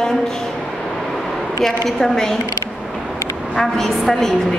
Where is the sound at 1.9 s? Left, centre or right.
Centre.